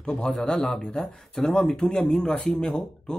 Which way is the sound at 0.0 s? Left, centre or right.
Left.